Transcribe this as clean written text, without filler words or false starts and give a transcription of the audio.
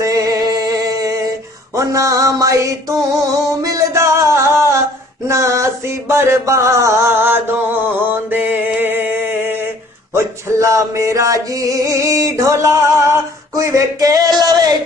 او نہ ماہی توں ملدا، نہ اسی برباد ہوندے۔ او چھلا میرا جی ڈھولا، کوئی ویکھ کے لوے۔